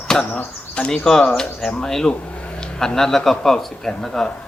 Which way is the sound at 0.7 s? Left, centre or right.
Centre.